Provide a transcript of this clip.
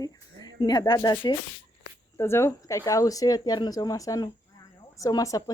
ત્યાં દાદા છે. તો જો કંઈક આવું છે અત્યારનું ચોમાસાનું, ચોમાસા.